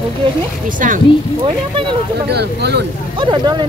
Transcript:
Bugis nih? Pisang. Oh, ini apa ini lucu banget? Dodol, molun. Oh, dodol.